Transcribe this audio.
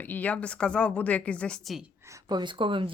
І я би сказала, буде якийсь застій по військовим.